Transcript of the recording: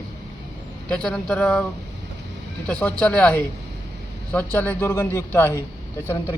त्याच्यानंतर तिथं शौचालय आहे, शौचालय दुर्गंधीयुक्त आहे. त्याच्यानंतर.